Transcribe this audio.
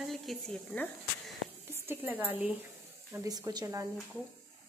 हल्की सी अपना लिपस्टिक लगा ली। अब इसको चलाने को।